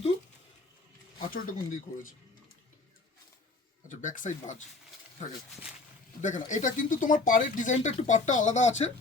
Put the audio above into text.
আঁচলটা কোন দিকে করেছে? আচ্ছা, ব্যাক সাইড ভাঁজ থাকে। দেখে না, এটা কিন্তু তোমার পাড়ের ডিজাইনটা একটু পাড়টা আলাদা আছে।